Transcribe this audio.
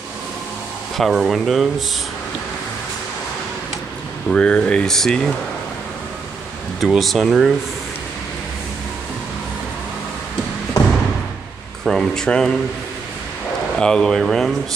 Power windows, rear AC, dual sunroof, chrome trim, alloy rims.